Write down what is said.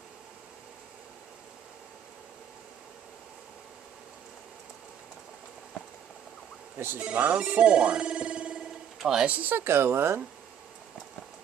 This is round 4. Oh, this is a good one.